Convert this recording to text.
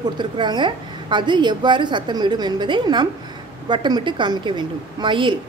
கொடுத்துருக்குறாங்க. அது எவ்வாறு சத்தமிடும் என்பதை நாம் வட்டமிட்டு காமிக்க வேண்டும். மயில்.